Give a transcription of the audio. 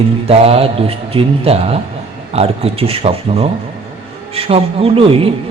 চিন্তা, দুশ্চিন্তা আর কিছু স্বপ্ন, সবগুলোই।